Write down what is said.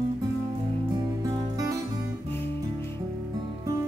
(no speech)